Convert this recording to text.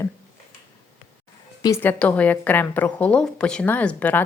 Після того, як крем прохолов, починаю збирати.